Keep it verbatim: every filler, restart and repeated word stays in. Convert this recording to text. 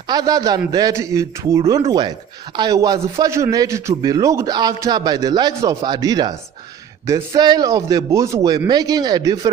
Other than that, it wouldn't work. I was fortunate to be looked after by the likes of Adidas. The sale of the boots were making a difference.